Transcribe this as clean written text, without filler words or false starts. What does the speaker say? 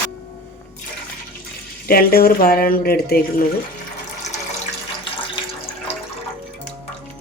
2 cover പാലാണ് ഇവിടെ എടുത്തേക്കുന്നത്.